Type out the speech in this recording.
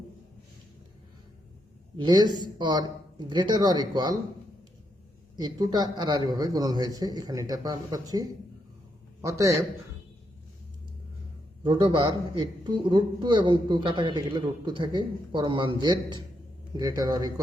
Less or greater or equal, এই টুটা আড়াআড়িভাবে গুণন হয়েছে, এখানে এটা পাচ্ছি। অতএব রুট ওভার এই two, root two এবং টু কাটাকাটি গেলে রুট টু থাকে, পরম মান Z greater or equal.